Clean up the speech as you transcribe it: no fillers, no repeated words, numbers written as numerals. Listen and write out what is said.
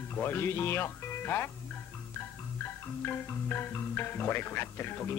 ご主人よ。え？これ食らってる時に。